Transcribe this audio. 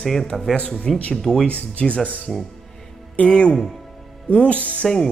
60, verso 22 diz assim: Eu, o Senhor,